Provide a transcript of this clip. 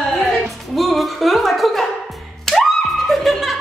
Woo, my cooker.